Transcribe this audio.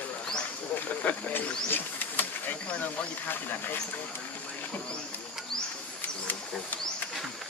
ឯងធ្វើនៅមកយីថាពីណា?